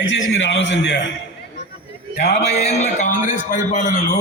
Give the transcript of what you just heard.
దయచేసి మీరు ఆలోచన చేయాలి. 50 ఏళ్ళ కాంగ్రెస్ పరిపాలనలో.